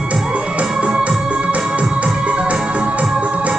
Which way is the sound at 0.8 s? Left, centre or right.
Right.